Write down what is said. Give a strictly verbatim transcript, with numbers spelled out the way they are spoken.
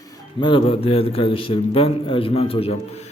Merhaba değerli kardeşlerim, ben Ercüment Hocam.